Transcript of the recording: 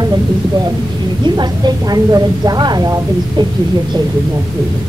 And he said, "You must think I'm going to die, all these pictures you're taking of me."